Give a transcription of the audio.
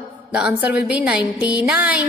The answer will be 99.